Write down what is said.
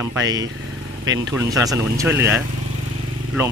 ำไป เป็นทุนสนับสนุนช่วยเหลือ โรง